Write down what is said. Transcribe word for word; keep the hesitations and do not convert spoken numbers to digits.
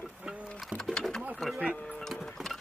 Watch feet.